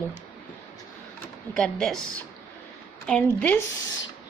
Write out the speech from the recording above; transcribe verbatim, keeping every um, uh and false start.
Look at this. And this.